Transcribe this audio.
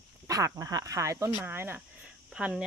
ผักนะคะขายต้นไม้น่ะ พันธุ์